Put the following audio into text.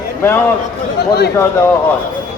Mayor পরিচয় দেওয়া হয়।